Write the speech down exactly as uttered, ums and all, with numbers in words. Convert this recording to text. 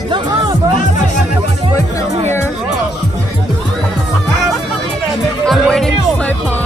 We're sitting here. I'm waiting to play Pong.